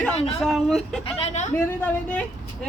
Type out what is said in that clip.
Ang song mo. Ano, ano? Miri dali di.